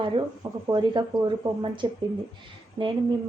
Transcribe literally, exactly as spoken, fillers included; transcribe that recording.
ఒక కోరిక కోరుకోమని చెప్పింది. నేను.